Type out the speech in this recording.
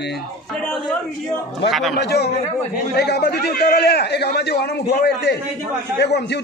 એક આ બાજુથી ઉતારો લે, એક આ બાજુ આનો મોઢું આવે એટલે એક આમથી.